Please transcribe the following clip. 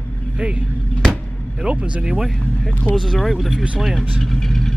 Hey, it opens anyway. It closes all right with a few slams.